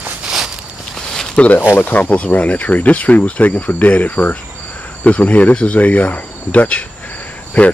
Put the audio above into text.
Look at that, all the compost around that tree. This tree was taken for dead at first. This one here, this is a Dutch pear.